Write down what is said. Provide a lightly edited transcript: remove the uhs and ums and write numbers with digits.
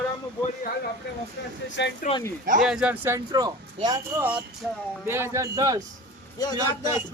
બોરી હાલ આપણે વપરાશ છે સેન્ટ્રોની, 2000 સેન્ટ્રો. સેન્ટ્રો, અચ્છા. 2010. 2010.